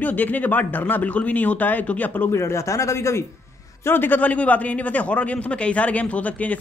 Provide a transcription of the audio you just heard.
Video देखने के बाद डरना बिल्कुल भी नहीं होता है, क्योंकि आप लोग भी डर जाता है ना कभी कभी। चलो दिक्कत वाली कोई बात नहीं है। वैसे हॉरर गेम्स में कई सारे गेम्स हो सकते हैं।